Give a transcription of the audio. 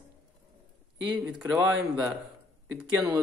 І відкриваємо вверх. Підкинули.